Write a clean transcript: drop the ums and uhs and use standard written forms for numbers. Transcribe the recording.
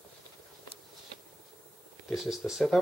This is the setup.